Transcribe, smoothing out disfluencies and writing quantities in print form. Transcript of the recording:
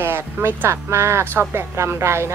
ดไม่จัดมากชอบแดดรำไรนะ